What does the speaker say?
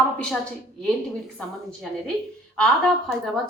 పిశాచి ఏంటి వీటికి సంబంధించి అనేది ఆదాబ్ హైదరాబాద్.